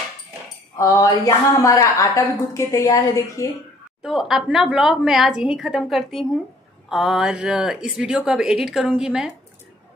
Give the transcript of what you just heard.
और यहाँ हमारा आटा भी गूँथ के तैयार है, देखिए। तो अपना ब्लॉग मैं आज यहीं ख़त्म करती हूँ और इस वीडियो को अब एडिट करूँगी मैं।